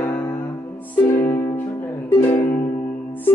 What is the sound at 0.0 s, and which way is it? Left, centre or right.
Music, left.